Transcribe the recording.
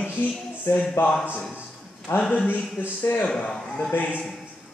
Keep said boxes underneath the stairwell in the basement.